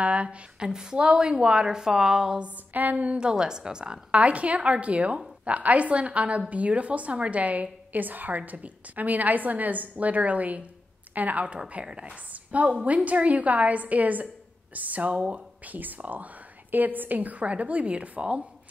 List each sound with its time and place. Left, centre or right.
0.0 s speech: right
0.7 s a woman's voice: centre
2.7 s a woman's voice: right
3.1 s a woman's voice: right
4.2 s a woman's voice: right
8.4 s a woman's voice: right
11.8 s a woman's voice: right
12.3 s a sound: right
12.8 s a woman's voice: right
17.4 s speech: right